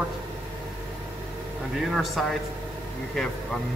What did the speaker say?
On the inner side we have a